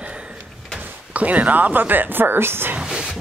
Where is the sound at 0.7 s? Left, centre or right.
Right.